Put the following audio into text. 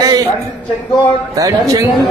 தனிச்செங்கோல்.